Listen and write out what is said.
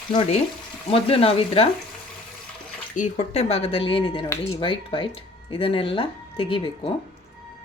ನೋಡಿ, ಮೊದಲು ನಾವಿದ್ರ ಈ ಹೊಟ್ಟೆ ಭಾಗದಲ್ಲಿ ಏನಿದೆ ನೋಡಿ, ಈ ವೈಟ್ ವೈಟ್ ಇದನ್ನೆಲ್ಲ ತೆಗಿಬೇಕು.